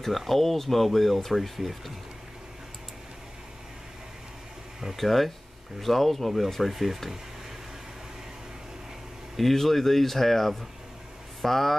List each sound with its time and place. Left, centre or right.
0.3 s speech: centre
4.9 s speech: centre
9.4 s speech: centre